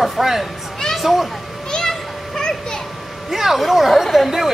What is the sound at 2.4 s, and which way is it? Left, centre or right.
Children playing, centre.